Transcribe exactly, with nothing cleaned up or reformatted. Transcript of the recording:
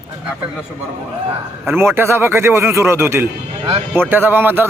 आणि मोठ्या सभा कधीपासून सुरुवात होतील? मोठ्या सभा मतदार.